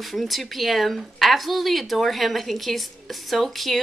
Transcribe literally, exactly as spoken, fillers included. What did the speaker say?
From two P M. I absolutely adore him. I think he's so cute.